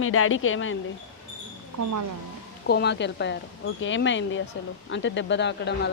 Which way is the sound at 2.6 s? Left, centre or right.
Left.